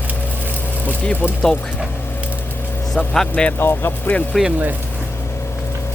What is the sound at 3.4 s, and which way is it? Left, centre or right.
Speech, left.